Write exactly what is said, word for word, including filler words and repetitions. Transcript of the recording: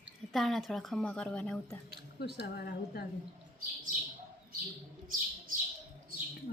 ધાણા થોડા ખમા કરવાના હતા. કુસાવાળા ઉતારે.